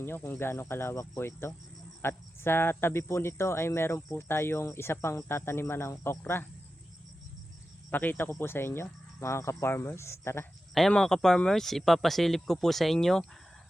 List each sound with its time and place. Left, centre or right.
0.0 s speech: left
7.9 s speech: left
10.8 s speech: centre